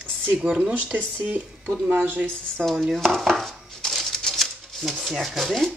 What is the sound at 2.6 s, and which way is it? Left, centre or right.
Dishes, centre.